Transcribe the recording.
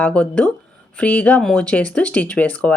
లాగొద్దు, ఫ్రీగా మూవ్ చేస్తూ స్టిచ్ వేసుకోవాలి.